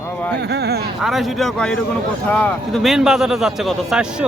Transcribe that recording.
250 টাকা কয়, এটা কোনো কথা? কিন্তু মেন বাজারটা যাচ্ছে কত? 400।